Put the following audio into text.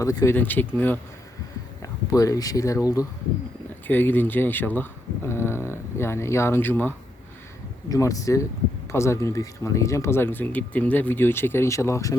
Köyden çekmiyor. Ya böyle bir şeyler oldu. Köye gidince inşallah yani yarın cuma, cumartesi, pazar günü büyük ihtimalle gideceğim. Pazar günü gittiğimde videoyu çeker inşallah akşam.